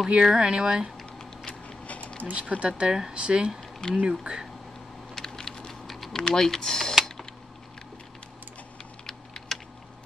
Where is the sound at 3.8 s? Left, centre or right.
Left.